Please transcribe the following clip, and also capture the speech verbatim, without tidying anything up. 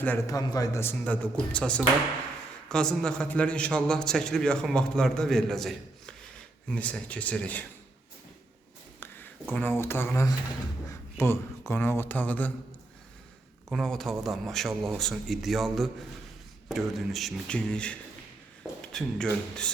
Tam qaydasındadır, qupçası var. Qazın da xətləri inşallah çəkilib yaxın vaxtlarda veriləcək. İndi isə keçirik qonaq otağına. Bu qonaq otağıdır. Qonaq otağı da maşallah olsun idealdır. Gördüyünüz kimi geniş. Bütün görüntüsü.